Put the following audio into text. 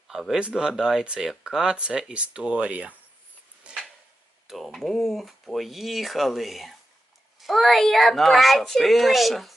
А ви здогадаєтеся, яка це історія. Тому поїхали. Ой, я Наша бачу. Перша.